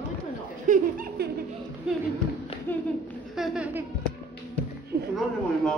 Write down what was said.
黒にも今。